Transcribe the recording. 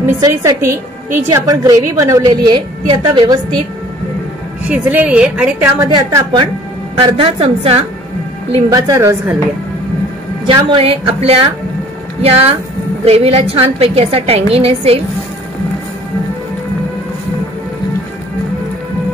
मिसळीसाठी ही जी आपण ग्रेव्ही बनवलेली आहे ती आता व्यवस्थित शिजलेली आहे आणि त्यामध्ये आता आपण अर्धा चमचा लिंबाचा रस घालूया, ज्यामुळे आपल्या या ग्रेव्हीला छानपैकी असा टँगीनेस येईल.